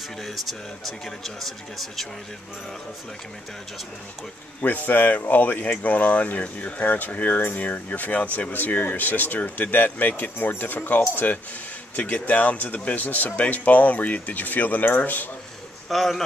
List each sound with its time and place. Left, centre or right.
0.2 s speech: centre
4.6 s speech: left
15.9 s speech: centre